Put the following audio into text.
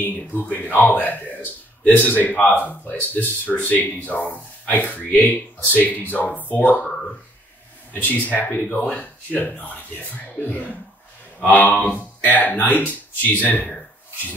And pooping and all that jazz. This is a positive place. This is her safety zone. I create a safety zone for her, and she's happy to go in. She doesn't know any different, do you? At night, she's in here. She's